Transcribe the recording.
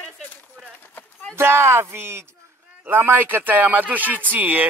David! La maică ta i-am adus și ție.